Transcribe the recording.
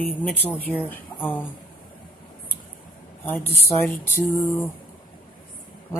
Mitchell here. I decided to